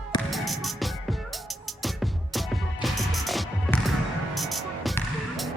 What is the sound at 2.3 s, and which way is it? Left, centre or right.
Music, centre.